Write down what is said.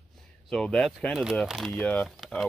So that's kind of the